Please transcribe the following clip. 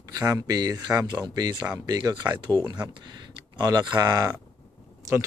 ข้ามปีข้าม2 ปี 3 ปีก็ขายถูกนะครับ เอาราคา ต้น